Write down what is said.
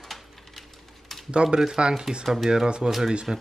Do brytwanki sobie rozłożyliśmy